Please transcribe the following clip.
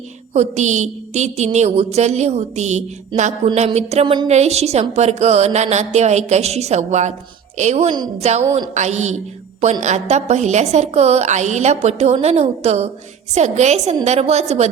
होती ती तिने उचलली होती. ना कुणा मित्रमंडळीशी संपर्क, ना नातेवाईकाशी संवाद. येऊन जाऊन आई. पण आता पहिल्यासारखं आईला पटवणं नव्हतं. सगळे संदर्भच.